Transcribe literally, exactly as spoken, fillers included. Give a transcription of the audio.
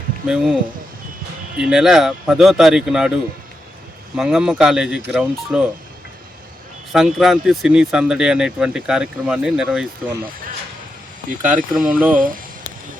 మేము ఈ నెల పదో తారీఖు నాడు మంగమ్మ కాలేజీ గ్రౌండ్స్లో సంక్రాంతి సినీ సందడి అనేటువంటి కార్యక్రమాన్ని నిర్వహిస్తూ ఉన్నాం. ఈ కార్యక్రమంలో.